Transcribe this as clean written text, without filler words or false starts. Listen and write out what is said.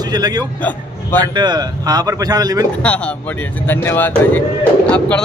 लगी हूँ, बट हाँ, पर पछाण ली मैंने। हाँ, बढ़िया जी, धन्यवाद भाई जी। आप कर।